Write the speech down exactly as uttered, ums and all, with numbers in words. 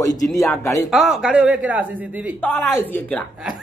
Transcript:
Engineer Ngarĩ. Oh, Ngarĩ wĩkĩraga C C T V. Twaragĩciĩkĩra.